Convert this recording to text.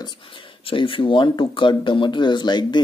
So if you want to cut the materials like this.